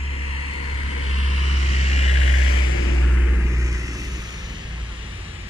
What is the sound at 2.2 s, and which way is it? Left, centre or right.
Vehicle, left.